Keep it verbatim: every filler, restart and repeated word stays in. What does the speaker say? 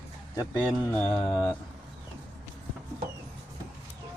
จะเป็นเอ่อ